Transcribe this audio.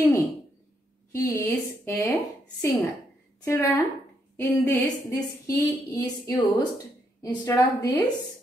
Singing. He is a singer. Children, in this he is used instead of this.